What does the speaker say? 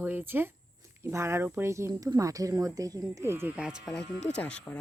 হয়েছে। ভাড়ার ওপরে কিন্তু মাঠের মধ্যে কিন্তু এই যে গাছপালা কিন্তু চাষ করা।